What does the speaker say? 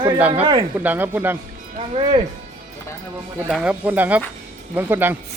คนดังครับ คนดังครับ คนดัง ดังเลย คนดังครับ คนดังครับ เบิ่งคนดัง